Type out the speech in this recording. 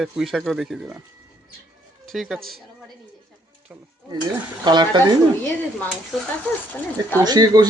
পুঁই শাকও দেখিয়ে দিলাম। ঠিক আছে, চলো। এই যে কালারটা দিয়ে মাংসটা কষিয়ে কষিয়ে।